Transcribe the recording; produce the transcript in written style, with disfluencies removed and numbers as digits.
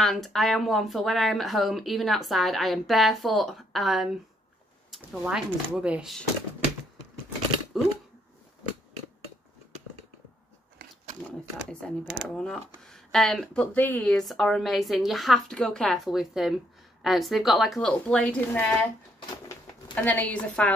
And I am one for when I am at home, even outside, I am barefoot. The lighting is rubbish. Ooh. I don't know if that is any better or not. But these are amazing. You have to go careful with them. So they've got like a little blade in there. And then I use a file.